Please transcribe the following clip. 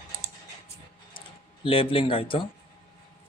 Labelling ಆಯಿತು.